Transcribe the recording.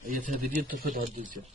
هي هذه اليد ترفدها ال deuxième.